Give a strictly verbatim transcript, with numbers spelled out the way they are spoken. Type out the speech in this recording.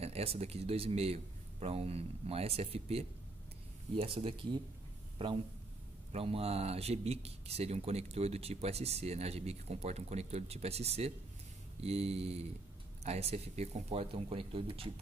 Essa daqui de dois e meio para um, uma S F P e essa daqui para um, para uma G B I C, que seria um conector do tipo S C, né? A G B I C comporta um conector do tipo S C e a S F P comporta um conector do tipo